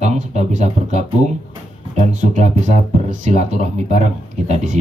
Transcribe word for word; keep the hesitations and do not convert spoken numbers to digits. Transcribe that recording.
Sudah bisa bergabung dan sudah bisa bersilaturahmi bareng kita di sini.